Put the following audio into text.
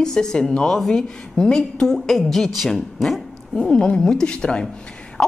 CC9 Meitu Edition, né? Um nome muito estranho.